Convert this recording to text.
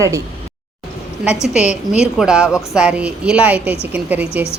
Ready. నచ్చితే మీరు కూడా ఒకసారి ఇలా అయితే చికెన్ కర్రీ చేసి.